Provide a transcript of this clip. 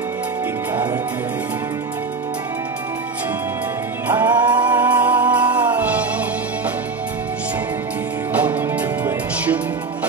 You gotta get into the house. There's only one direction.